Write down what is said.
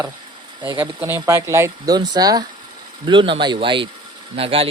Naikabit ko na yung park light doon sa blue na may white na galing.